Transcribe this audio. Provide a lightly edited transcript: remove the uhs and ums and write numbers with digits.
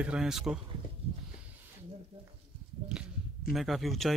देख रहे हैं इसको, मैं काफ़ी ऊंचाई।